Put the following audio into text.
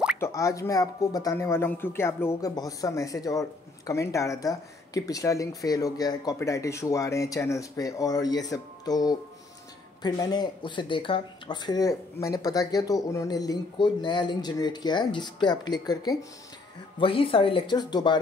तो आज मैं आपको बताने वाला हूँ, क्योंकि आप लोगों का बहुत सा मैसेज और कमेंट आ रहा था कि पिछला लिंक फेल हो गया है, कॉपीराइट इशू आ रहे हैं चैनल्स पे और ये सब। तो फिर मैंने उसे देखा और फिर मैंने पता किया तो उन्होंने लिंक को नया लिंक जनरेट किया है, जिस पे आप क्लिक करके वही सारे लेक्चर्स दोबारा।